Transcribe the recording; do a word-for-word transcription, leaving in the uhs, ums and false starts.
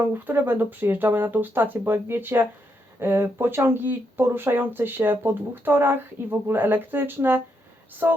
Które będą przyjeżdżały na tą stację, bo jak wiecie, y, pociągi poruszające się po dwóch torach i w ogóle elektryczne są.